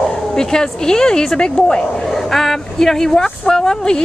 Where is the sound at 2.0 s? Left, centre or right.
Centre.